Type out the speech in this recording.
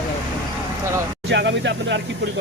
যে আগামীতে আপনাদের আর কি পরিকল্পনা?